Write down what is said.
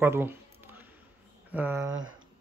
Układu.